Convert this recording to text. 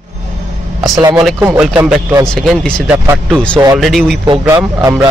আসসালামু আলাইকুম, welcome back to once again. This is the part 2. So already we program, আমরা